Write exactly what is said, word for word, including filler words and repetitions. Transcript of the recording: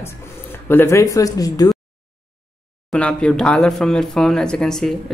Well, the very first thing to do, open up your dialer from your phone. As you can see,